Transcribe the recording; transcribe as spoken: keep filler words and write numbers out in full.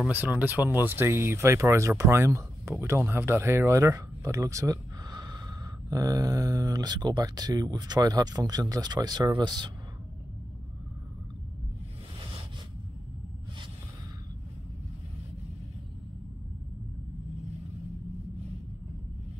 We're missing on this one was the Vaporizer Prime, but we don't have that here either by the looks of it. Uh, let's go back to, we've tried hot functions, let's try service.